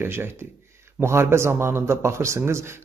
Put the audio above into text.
Verəcəkdir. Müharibə zamanında baxırsınız,